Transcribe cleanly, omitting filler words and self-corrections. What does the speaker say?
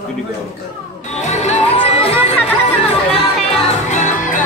Good to go. 구독하기 한 번만 눌러주세요.